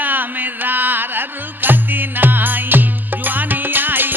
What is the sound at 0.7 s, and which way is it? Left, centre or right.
Music, right.